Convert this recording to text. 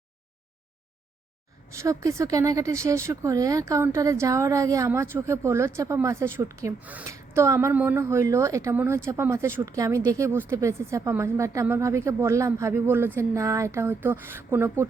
সব কিছু কেনাকাটি শেষ করে কাউন্টারে যাওয়ার আগে আমার চোখে পড়লো চাপা মাছের শুটকি। তো আমার মনে হইলো এটা মনে হয় চাপা মাছের শুটকি, আমি দেখে বুঝতে পেরেছি চাপা মাছ। বাট আমার ভাবিকে বললাম, ভাবি বললো যে না, এটা হয়তো কোনো পুঁটি।